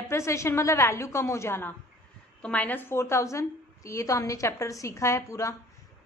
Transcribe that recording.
Depreciation मतलब value कम हो जाना, तो -4,000। ये तो हमने चैप्टर सीखा है पूरा।